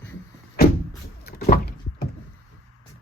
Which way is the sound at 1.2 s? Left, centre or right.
Left.